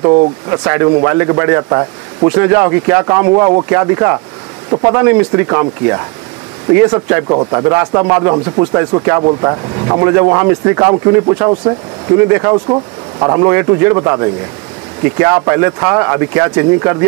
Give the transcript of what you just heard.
तो साइड में मोबाइल लेके बैठ जाता है। पूछने जाओ कि क्या काम हुआ, वो क्या दिखा, तो पता नहीं मिस्त्री काम किया है। तो ये सब टाइप का होता है। फिर रास्ता बाद में हमसे पूछता है इसको क्या बोलता है, हम बोले जब वहाँ मिस्त्री काम क्यों नहीं पूछा उससे, क्यों नहीं देखा उसको, और हम लोग A to Z बता देंगे कि क्या पहले था, अभी क्या चेंजिंग कर दिया।